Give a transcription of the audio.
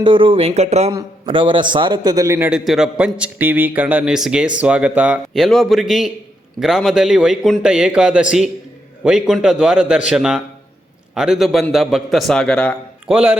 ವೆಂಕಟರಾಮ್ ರವರ ಸಾರಥ್ಯದಲ್ಲಿ ನಡೆಯುತ್ತಿರುವ punch TV Kannada ನ್ಯೂಸ್ಗೆ ಸ್ವಾಗತ. ಯಲುವಬುರ್ಗಿ ಗ್ರಾಮದಲ್ಲಿ ವೈಕುಂಠ ಏಕಾದಶಿ ವೈಕುಂಠ ದ್ವಾರ ದರ್ಶನ, ಹರಿದು ಬಂದ ಭಕ್ತ ಸಾಗರ. ಕೋಲಾರ.